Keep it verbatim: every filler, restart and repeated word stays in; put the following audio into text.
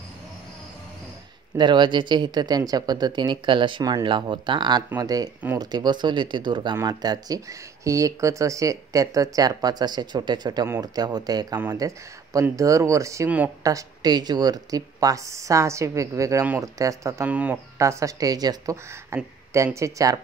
दरवाजाच्या इथं त्यांच्या पद्धतीने कलश मांडला होता. आतमध्ये मूर्ती बसवली होती दुर्गा माताची. ही एकच असे त्यात चार पाच अशा छोट्या छोट्या मूर्त्या होत्या एकामध्येच. पण दरवर्षी मोठा स्टेजवरती पाच सहा असे वेगवेगळ्या मूर्त्या असतात आणि मोठा असा स्टेज असतो आणि त्यांचे चार.